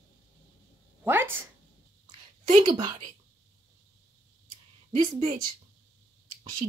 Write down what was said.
What? Think about it. This bitch, she